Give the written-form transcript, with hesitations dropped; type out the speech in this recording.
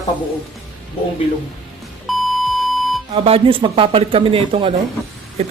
Pabuo, buong bilog. Bad news, magpapalit kami na itong ano,